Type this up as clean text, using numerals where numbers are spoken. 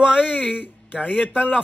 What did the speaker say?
Ahí, que ahí están las